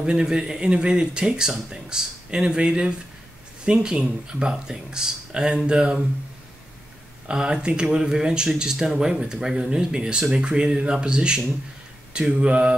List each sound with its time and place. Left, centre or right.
0.0 s speech: centre
7.2 s speech: centre